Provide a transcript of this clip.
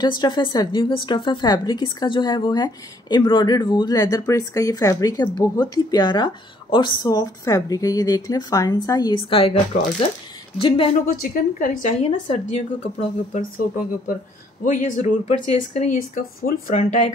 Stuff है, सर्दियों का स्टफ है। फैब्रिक इसका जो है वो है embroidered वूल लेदर पर इसका ये फैब्रिक है, बहुत ही प्यारा और सॉफ्ट फैब्रिक है। ये देख लें, फाइन सा। ये इसका आएगा ट्राउजर। जिन बहनों को चिकनकारी चाहिए ना सर्दियों के कपड़ों के ऊपर, सूटों के ऊपर, वो ये ज़रूर परचेज करें। ये इसका फुल फ्रंट आएगा।